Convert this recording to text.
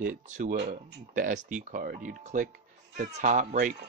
It to the SD card. You'd click the top right.